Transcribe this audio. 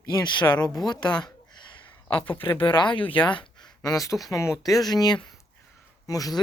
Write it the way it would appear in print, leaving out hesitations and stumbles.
Інша робота. А поприбираю я на наступному тижні, можливо.